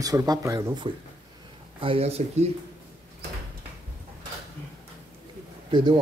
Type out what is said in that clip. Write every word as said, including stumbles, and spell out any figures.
Eles foram pra praia, eu não fui. Aí essa aqui perdeu.